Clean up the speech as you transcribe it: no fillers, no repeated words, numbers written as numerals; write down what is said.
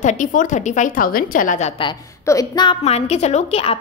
34-35,000 चला जाता है। तो इतना आप मान के चलो कि।